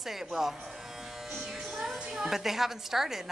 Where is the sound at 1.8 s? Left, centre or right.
Centre.